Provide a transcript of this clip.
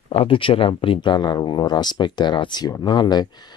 Aducerea în prim plan al unor aspecte raționale.